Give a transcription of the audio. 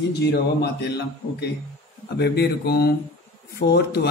ஜீரோவாக மாற்றிடலாம். ஓகே, அப்போ எப்படி இருக்கும்? ஃபோர்த்.